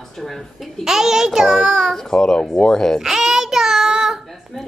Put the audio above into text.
It's called a warhead.